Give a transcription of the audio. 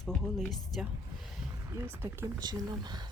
Свого листя. І ось таким чином.